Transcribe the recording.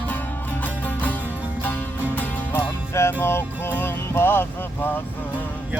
Gamzem okun bazı bazı.